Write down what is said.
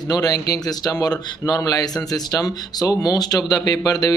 No ranking system or normalization system. So most of the paper they